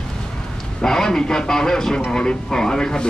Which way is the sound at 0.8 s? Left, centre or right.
Centre.